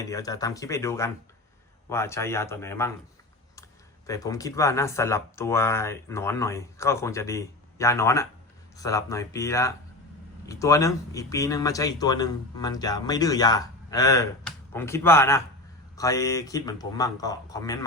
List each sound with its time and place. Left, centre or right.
0.0 s speech: centre
4.0 s speech: centre